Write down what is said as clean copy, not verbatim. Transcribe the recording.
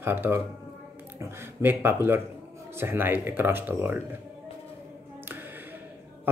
For the make popular Shehnai across the world.